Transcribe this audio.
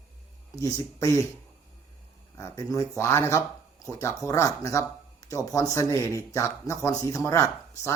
20 ปี เป็นมวยขวานะครับจากโคราชนะครับ เจ้าพรเสน่ห์นี่จากนครศรีธรรมราชซ้าย